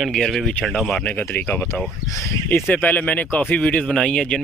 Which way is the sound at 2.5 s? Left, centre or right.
Left.